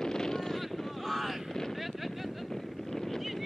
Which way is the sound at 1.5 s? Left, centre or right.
Centre.